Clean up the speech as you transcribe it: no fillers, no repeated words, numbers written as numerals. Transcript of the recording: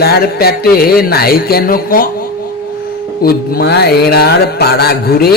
পেটে নাই কেন ক? উদমা এড়ার পাড়া ঘুরে।